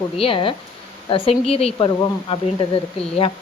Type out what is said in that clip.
கூடிய செங்கீரை பருவம் அப்படின்றது இருக்குது இல்லையா?